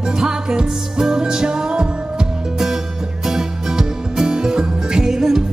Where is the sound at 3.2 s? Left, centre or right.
Centre.